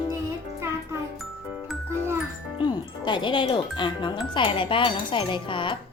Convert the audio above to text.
เนตาไต ถังขยะ ใส่ได้เลยลูก อ่ะ น้องต้องใส่อะไรบ้าง น้องใส่อะไรครับ